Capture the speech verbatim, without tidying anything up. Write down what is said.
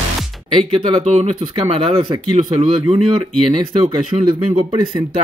Hey, ¿qué tal a todos nuestros camaradas? Aquí los saluda Junior y en esta ocasión les vengo a presentar.